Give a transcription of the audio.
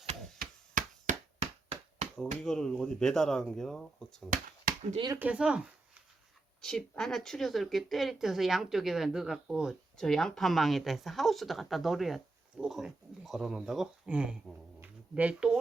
이거를 어디 매달아한겨? 어쩌나. 이제 이렇게 해서 집 하나 추려서 이렇게 때리쳐서 양쪽에다 넣어갖고 저 양파망에다 해서 하우스도 갖다 널어야 또 그래. 걸어놓는다고? 예. 내일 또.